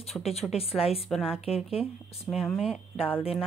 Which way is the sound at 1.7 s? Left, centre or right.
Left.